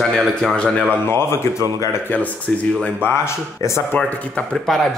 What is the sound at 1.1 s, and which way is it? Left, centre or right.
Speech, left.